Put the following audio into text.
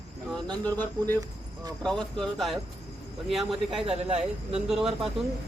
नंदुरबार पुणे प्रवास करत आहेत, पण यामध्ये काय झालेलं आहे, नंदुरबारपासून.